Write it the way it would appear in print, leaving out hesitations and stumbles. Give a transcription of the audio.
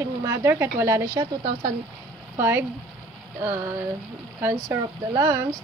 Mother, kahit wala na siya, 2005, cancer of the lungs.